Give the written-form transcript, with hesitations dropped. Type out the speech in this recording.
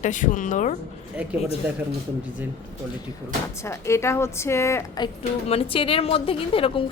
এটা সুন্দর, একেবারে দেখার মতন design, quality full. আচ্ছা, এটা হচ্ছে একটু মানে চেনের মধ্যে কিন্তু এরকম।